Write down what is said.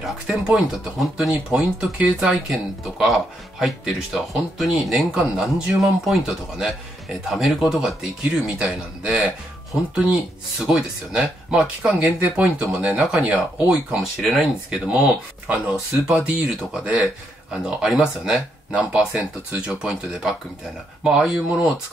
楽天ポイントって本当にポイント経済圏とか入ってる人は本当に年間何十万ポイントとかね、貯めることができるみたいなんで、本当にすごいですよね。まあ、期間限定ポイントもね、中には多いかもしれないんですけども、スーパーディールとかで、ありますよね。何パーセント通常ポイントでバックみたいな。まあ、ああいうものを使